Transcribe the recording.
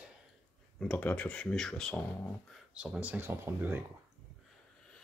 Une température de fumée, je suis à 100, 125, 130 degrés, quoi.